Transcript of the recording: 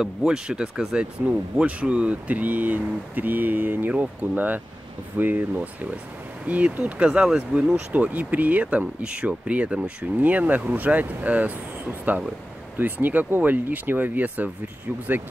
Больше, так сказать, ну, большую тренировку на выносливость. И тут, казалось бы, ну что, и при этом еще не нагружать суставы. То есть никакого лишнего веса в рюкзаке.